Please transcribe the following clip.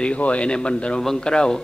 હોય એને પણ ધર્મભંગ કરાવો.